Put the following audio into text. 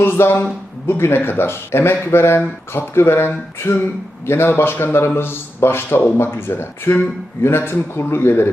Kuruluşumuzdan bugüne kadar emek veren, katkı veren tüm genel başkanlarımız başta olmak üzere tüm yönetim kurulu üyeleri.